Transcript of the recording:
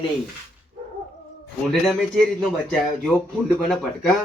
નહીં. ભૂંડને મેં જે રીતનો બચાવ્યો, જો ભૂંડ મને ભટકા.